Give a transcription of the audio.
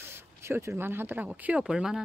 키워줄만 하더라고. 키워볼만.